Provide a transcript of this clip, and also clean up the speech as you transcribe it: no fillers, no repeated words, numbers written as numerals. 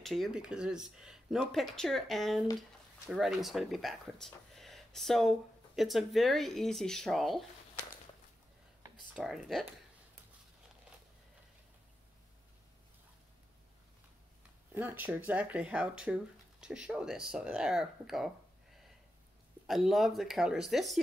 To you because there's no picture and the writing's going to be backwards. So it's a very easy shawl. I've started it. Not sure exactly how to show this. So there we go. I love the colors. This